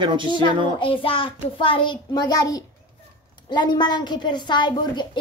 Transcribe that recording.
Che non ci siano. Esatto, fare magari l'animale anche per Cyborg.